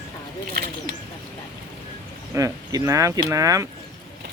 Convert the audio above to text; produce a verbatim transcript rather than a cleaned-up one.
ขาด้วยนะเดี๋ยวมันกัดกัด เออกินน้ำกินน้ำ